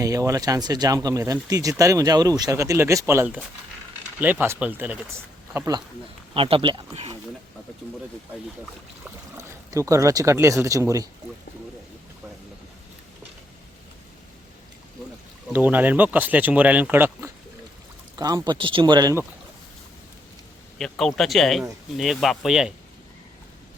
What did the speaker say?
येवाला chances जाम कमी आहेत आणि ती जितारी म्हणजे आवरी हुशार का ती लगेच पळाल तर लय फास्ट पळतं लगेच खपला आटपल्या. आता चिंबोऱ्याची पाहिली तर. तो करलाची काटली असेल तर चिंबोरी. दोन आले न बघ, कसल्या चिंबोरी आले न कडक काम 25 चिंबोरी आले न बघ. एक कवटाची आहे आणि एक बापई आहे.